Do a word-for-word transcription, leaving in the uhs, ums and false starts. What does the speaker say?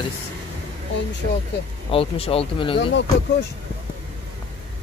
Oltmish olti. Oltmish olti millionga. Zamoka ko'sh.